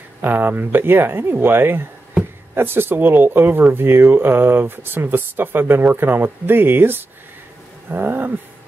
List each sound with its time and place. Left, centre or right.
0.2 s speech: right